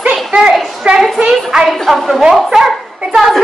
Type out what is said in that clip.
Stick their extremities out of the water. It does.